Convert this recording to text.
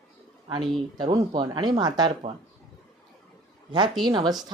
आणि तरुणपण आणि म्हातारपण ह्या तीन अवस्था.